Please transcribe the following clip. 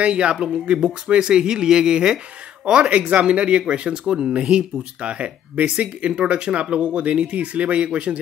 ये आप लोगों की बुक्स में से ही लिए गए हैं और एग्जामिनर ये क्वेश्चंस को नहीं पूछता है। बेसिक इंट्रोडक्शन आप लोगों को देनी थी, इसलिए मैं ये क्वेश्चंस।